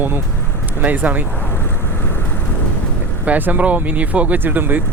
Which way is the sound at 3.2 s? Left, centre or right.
Right.